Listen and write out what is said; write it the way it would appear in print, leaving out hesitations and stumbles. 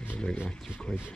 Meglátjuk, hogy